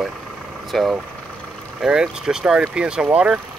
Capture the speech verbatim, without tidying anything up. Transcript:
it. So there it's just started peeing some water.